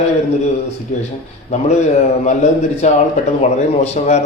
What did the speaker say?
വരുന്നൊരു സിറ്റുവേഷൻ. നമ്മൾ നല്ലതെന്ന് ധരിച്ച ആൾ പെട്ടെന്ന് വളരെ മോശക്കാരൻ.